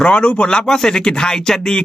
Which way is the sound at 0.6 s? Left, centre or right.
Centre.